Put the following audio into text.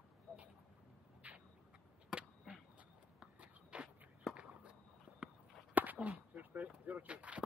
15, 0-5.